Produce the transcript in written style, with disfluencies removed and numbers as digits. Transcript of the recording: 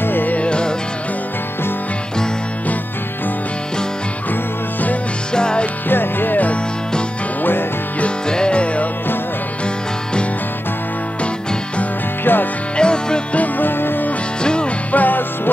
Who's inside your head when you're dead? 'Cause everything moves too fast.